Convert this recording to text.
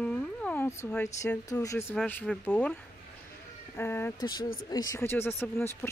No słuchajcie, to już jest wasz wybór. Też jeśli chodzi o zasobność